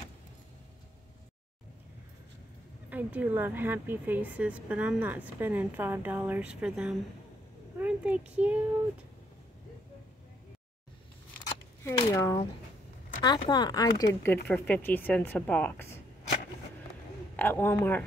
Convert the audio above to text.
I do love happy faces, but I'm not spending $5 for them. Aren't they cute? Hey y'all, I thought I did good for 50 cents a box at Walmart.